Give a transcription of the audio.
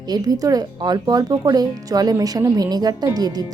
এর ভিতরে অল্প অল্প করে জলে মেশানো ভিনেগারটা দিয়ে দিতে।